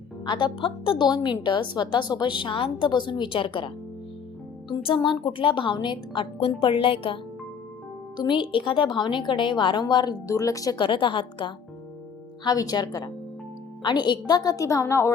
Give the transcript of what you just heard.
आता फक्त 2 मिनटं स्वतःसोबत शांत बसून विचार करा. तुमचं मन कुठल्या भावनेत अटकून पडलंय का? तुम्ही एखाद्या भावनेकडे वारंवार दुर्लक्ष करत आहात का? हा विचार करा आणि एकदा का ती भावना.